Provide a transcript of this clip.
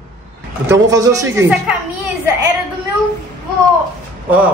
Então vamos fazer o seguinte. Essa camisa era do meu vô. Ó,